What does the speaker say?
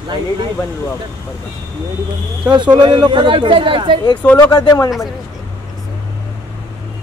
LED बंद हुआ ऊपर का। चलो सोलो ले लो, खत्म करो। एक सोलो कर दे मन।